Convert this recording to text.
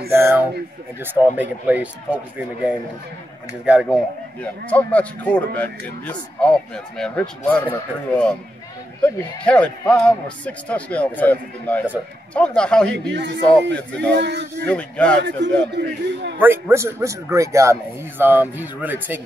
Down and just start making plays, focused in the game, and just got it going. Yeah, talk about your quarterback in this offense, man. Richard Latimer threw, I think we counted 5 or 6 touchdown passes tonight. Yes, sir. Talk about how he leads this offense and really guides them down the field. Great, Richard's a great guy, man. He's really taking